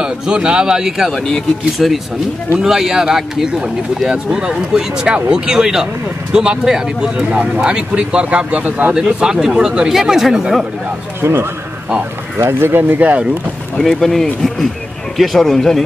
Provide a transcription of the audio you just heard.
जो नाबालिका भनिएकी किशोरी छन् उनलाई यहाँ राखिएको भन्ने बुझेका छौँ र उनको इच्छा हो कि होइन त्यो मात्रै हामी बुझ्न चाहन्छौँ। हामी कुनै करकाप गर्न चाहँदैनौँ, शान्तिपूर्ण तरिकाले। सुन्नुहोस्, राज्यका निकायहरू कुनै पनि केसहरू हुन्छ नि।